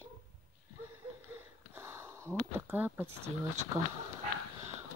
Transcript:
Вот такая подстилочка.